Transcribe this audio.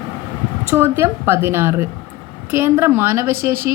ചോദ്യം 16. കേന്ദ്ര മാനവശേഷി